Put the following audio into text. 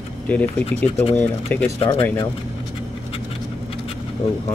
Dude, if we could get the win, I'll take a star right now. Oh,